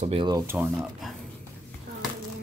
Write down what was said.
Will be a little torn up.